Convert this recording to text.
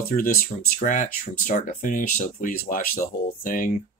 Through this from scratch, from start to finish, so please watch the whole thing.